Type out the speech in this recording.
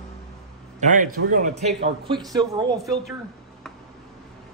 All right, so we're gonna take our Quicksilver oil filter.